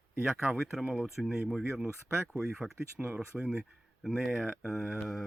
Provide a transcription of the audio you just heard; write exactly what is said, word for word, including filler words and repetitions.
Яка витримала цю неймовірну спеку, і фактично рослини не е,